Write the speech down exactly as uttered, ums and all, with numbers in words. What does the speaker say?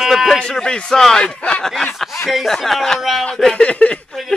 The picture to be signed. He's chasing her around with that friggin'